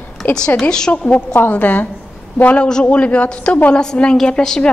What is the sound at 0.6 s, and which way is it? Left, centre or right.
Speech, centre.